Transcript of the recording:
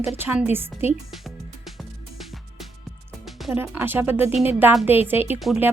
छान दिसते. तर अशा पद्धतीने दाब द्यायचा आहे इकडल्या.